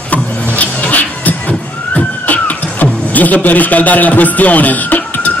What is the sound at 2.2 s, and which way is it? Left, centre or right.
Music, left.